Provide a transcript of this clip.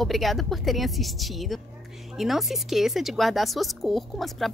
Obrigada por terem assistido. E não se esqueça de guardar suas cúrcumas para